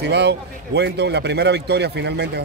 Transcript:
Cibao, Wellington, la primera victoria finalmente.